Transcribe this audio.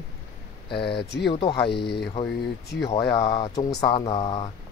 主要都係去珠海啊、中山啊。